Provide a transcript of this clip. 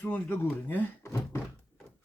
Sunąć do góry, nie?